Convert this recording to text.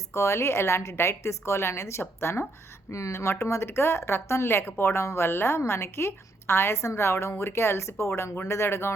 తీసుకోవాలి, ఎలాంటి డైట్ తీసుకోవాలి అనేది చెప్తాను. మొట్టమొదటిగా రక్తం లేకపోవడం వల్ల మనకి ఆయాసం రావడం, ఊరికే అలసిపోవడం, గుండె దడగా.